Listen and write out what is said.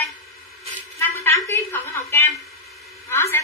58 kg còn cái màu cam. Nó sẽ.